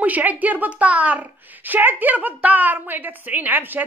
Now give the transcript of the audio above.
واش عدير بالدار؟ شعدير بالدار؟ أمي عندها 90 عام.